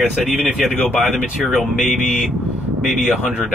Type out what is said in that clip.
I said, even if you had to go buy the material, maybe $100.